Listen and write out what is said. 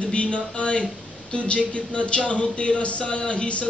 भी ना आए, तुझे कितना चाहूं तेरा साया ही।